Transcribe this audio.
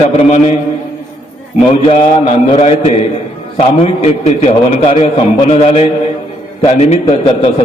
त्याप्रमाणे मौजा नांदोरा येथे सामूहिक एकतेचे हवन कार्य संपन्न झाले. त्यानिमित्त चर्चा.